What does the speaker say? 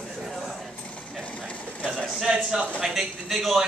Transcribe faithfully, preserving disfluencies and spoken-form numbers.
Okay, right. Because I said so. Like they, they go.